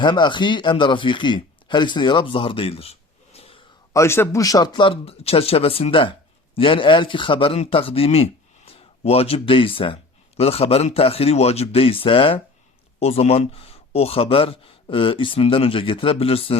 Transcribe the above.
Hem ahi hem de rafiki. Her ikisinin i'rab zahir değildir. İşte bu şartlar çerçevesinde, yani eğer ki haberin takdimi vacip değilse ve de haberin tehiri vacip değilse, o zaman o haber isminden önce getirebilirsin.